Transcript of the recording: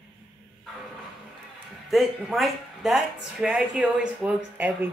That strategy always works every